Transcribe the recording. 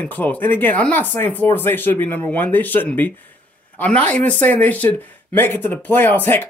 Close. And again, I'm not saying Florida State should be number one. They shouldn't be. I'm not even saying they should make it to the playoffs. Heck,